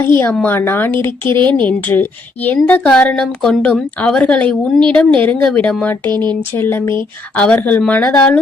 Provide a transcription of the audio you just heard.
அம்மா நான் இருக்கிறேன் என்று. எந்த காரணம் கொண்டும் அவர்களை உன்னிடம் நெருங்க விடமாட்டேன் என் செல்லமே. அவர்கள் மனதாலும்.